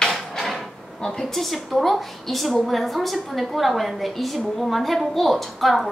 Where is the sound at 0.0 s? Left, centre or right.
Centre.